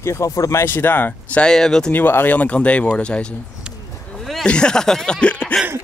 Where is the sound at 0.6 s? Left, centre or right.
Left.